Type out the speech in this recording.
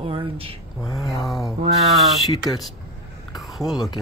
Orange. Wow. Wow. Shoot, that's cool looking.